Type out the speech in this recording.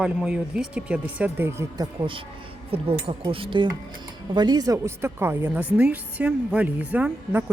Пальмою 259 також футболка коштує. Валіза ось така є на знижці. Валіза на